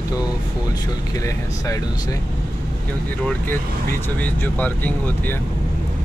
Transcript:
तो फूल शूल खिले हैं साइडों से, क्योंकि रोड के बीचों बीच जो पार्किंग होती है।